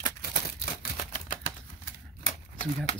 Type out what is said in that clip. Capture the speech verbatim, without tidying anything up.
So we got the